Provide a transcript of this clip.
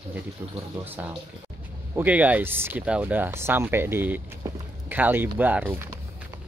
Menjadi pelebur dosa. Oke. Oke guys, kita udah sampai di Kali Baru.